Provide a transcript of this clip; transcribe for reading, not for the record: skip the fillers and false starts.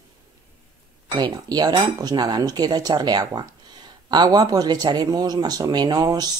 Bueno, y ahora pues nada, nos queda echarle agua. Agua pues le echaremos más o menos.